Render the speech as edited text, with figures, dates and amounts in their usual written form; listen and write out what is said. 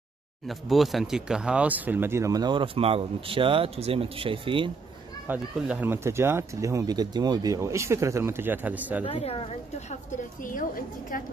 إحنا في booth انتيكا هاوس في المدينة المنورة في معرض مكشات، وزي ما أنتم شايفين هذه كلها المنتجات اللي هم بيقدموه ويبيعوه. إيش فكرة المنتجات هذه استاذتي؟ عبارة عن تحف تراثية وانتيكات.